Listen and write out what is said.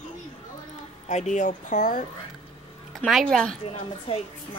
Ideal Park. Kamira. Then I'm gonna take my